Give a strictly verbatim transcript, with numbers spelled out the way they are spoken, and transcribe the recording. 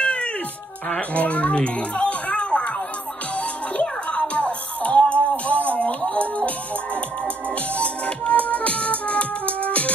I own me. You don't have no shares in me.